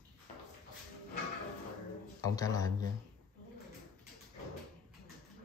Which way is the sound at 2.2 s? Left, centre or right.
Centre.